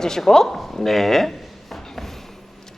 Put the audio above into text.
주시고. 네.